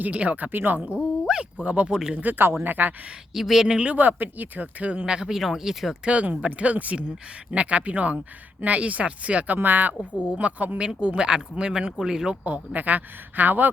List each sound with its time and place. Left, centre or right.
0.0 s speech: right
1.3 s speech: centre
1.6 s speech: right
1.9 s speech: centre
2.4 s speech: right
3.3 s speech: centre
3.9 s speech: right
5.0 s speech: centre
6.1 s speech: right
9.6 s speech: right
10.2 s speech: right
10.8 s speech: centre
12.5 s speech: right